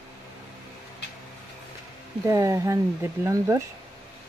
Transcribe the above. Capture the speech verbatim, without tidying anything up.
ده hand blender.